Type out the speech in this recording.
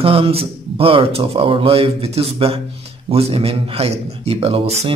Becomes part of our life، بتصبح جزء من حياتنا. يبقى لو بصينا.